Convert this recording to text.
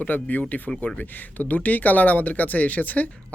Beautiful করবে। তো দুটি কালার আমাদের কাছে এসেছে।